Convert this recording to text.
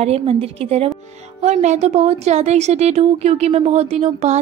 रहे हैं मंदिर की तरफ। और मैं तो बहुत ज़्यादा एक्साइटेड हूँ क्योंकि मैं बहुत दिनों बाद।